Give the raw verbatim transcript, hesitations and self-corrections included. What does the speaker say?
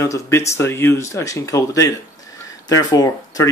Amount of bits that are used to actually encode the data. Therefore, thirty.